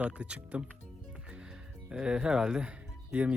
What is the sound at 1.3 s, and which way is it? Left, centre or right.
Music, centre.